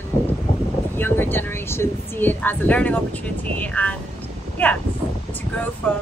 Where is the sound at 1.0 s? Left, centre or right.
Centre.